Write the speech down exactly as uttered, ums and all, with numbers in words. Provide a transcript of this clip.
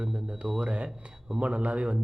இருந்த இந்த துவரை ரொம்ப நல்லாவே வந்து.